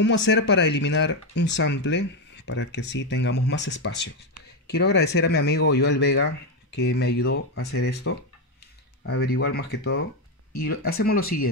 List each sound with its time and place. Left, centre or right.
0.0 s speech: left
9.3 s speech: left